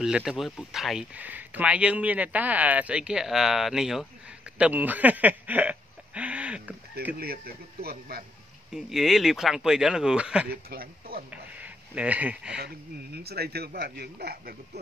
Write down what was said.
ផលិតទៅពួកថៃខ្មែរយើងមានតែតាស្អីគេនេះហ៎ខ្ទឹម ខ្ទឹមលាបទៅក៏ទន់បាត់ យេលាបខ្លាំងពេកដល់លោកគ្រូ លាបខ្លាំងទន់បាត់តែស្ដីធ្វើបាបយើងដាក់តែក៏ទន់។